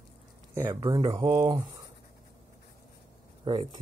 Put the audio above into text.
Yeah, burned a hole right